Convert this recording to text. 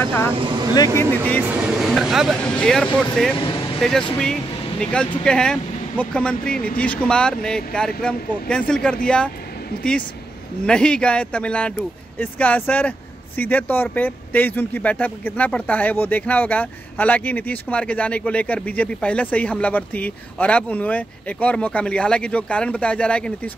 था, लेकिन नीतीश अब एयरपोर्ट से तेजस्वी निकल चुके हैं। मुख्यमंत्री नीतीश कुमार ने कार्यक्रम को कैंसिल कर दिया, नीतीश नहीं गए तमिलनाडु। इसका असर सीधे तौर पे 23 जून की बैठक पर कितना पड़ता है वो देखना होगा। हालांकि नीतीश कुमार के जाने को लेकर बीजेपी पहले से ही हमलावर थी और अब उन्हें एक और मौका मिल गया। हालांकि जो कारण बताया जा रहा है कि नीतीश